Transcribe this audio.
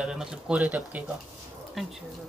है, मतलब कोरे तबके का। अच्छा।